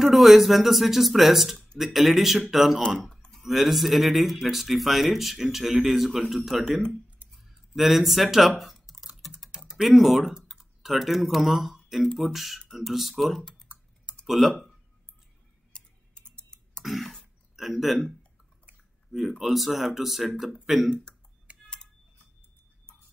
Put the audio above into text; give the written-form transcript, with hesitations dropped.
To do is, when the switch is pressed, the LED should turn on. Where is the LED? Let's define it. Int LED is equal to 13. Then in setup, pin mode 13 comma input underscore pull up, and then we also have to set the pin.